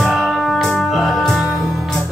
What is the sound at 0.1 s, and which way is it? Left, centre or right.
Music, centre.